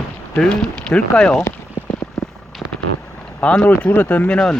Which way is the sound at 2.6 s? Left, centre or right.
Left.